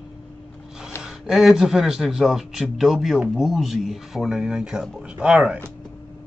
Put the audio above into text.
And to finish things off, Chidobe Awuzie, 499 Cowboys. All right.